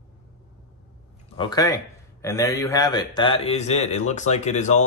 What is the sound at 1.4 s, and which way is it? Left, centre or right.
A man's voice, centre.